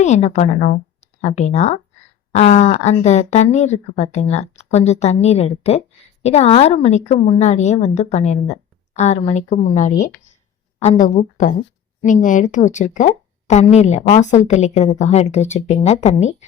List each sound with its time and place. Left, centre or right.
0.0 s speech: left